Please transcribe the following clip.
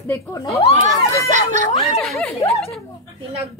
Birthday ko, no? Tinag.